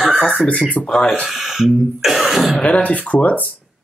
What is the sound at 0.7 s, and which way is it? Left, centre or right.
Speech, left.